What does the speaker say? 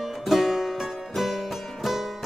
(no speech)